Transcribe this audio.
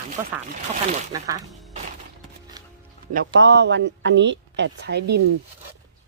ก็3เท่ากันหมดนะคะ แล้วก็วันอันนี้แอดใช้ดิน